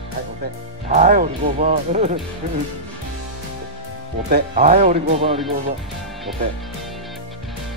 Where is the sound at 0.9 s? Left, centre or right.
Centre.